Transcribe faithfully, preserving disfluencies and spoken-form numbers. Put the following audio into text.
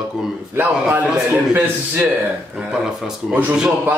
Comme Là, on parle le P S G. On parle la France comme Aujourd'hui, on parle.